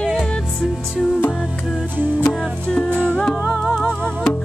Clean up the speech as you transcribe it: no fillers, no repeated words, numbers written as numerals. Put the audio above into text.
Into my curtain after all.